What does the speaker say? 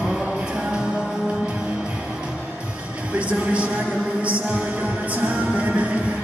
Please don't be shy, give me a sign, we got the time, baby.